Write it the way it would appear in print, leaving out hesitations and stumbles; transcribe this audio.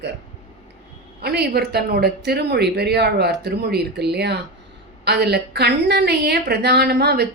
ஆனால் இவர் தன்னோட திருமொழி, பெரியாழ்வார் திருமொழி இருக்கு இல்லையா, அதில் கண்ணனையே பிரதானமாக.